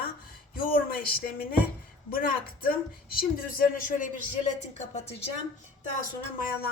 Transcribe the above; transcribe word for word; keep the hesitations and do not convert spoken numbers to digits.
Yoğurma işlemini bıraktım. Şimdi üzerine şöyle bir jelatin kapatacağım. Daha sonra mayalan.